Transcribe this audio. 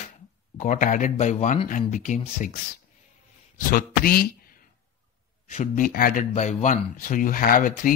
got added by 1 and became 6. So 3 should be added by 1. So you have a 3